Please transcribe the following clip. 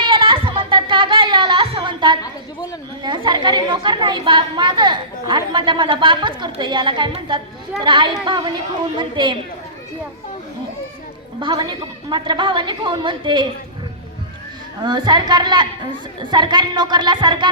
याला असं म्हणतात का गा याला असं म्हणतात? सरकारी नोकर नाही बाप माझं, आत्महत्या माझा बापच करतोय, याला काय म्हणतात? तर आई भावनिक होऊन म्हणते, भावनिक मात्र भावनिक होऊन म्हणते, सरकारी नोकरला सरकार.